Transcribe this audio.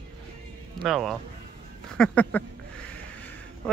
No well.